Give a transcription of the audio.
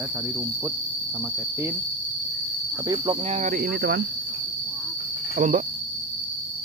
Cari rumput sama Kevin. Tapi vlognya hari ini teman. Apa mbak?